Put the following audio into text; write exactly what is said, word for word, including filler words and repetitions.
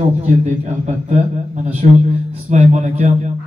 Olib keldik albatta. Mana shu Sulaymon akam.